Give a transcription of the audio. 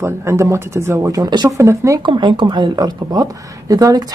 عندما تتزوجون. أشوف أن اثنينكم عينكم على الارتباط، لذلك.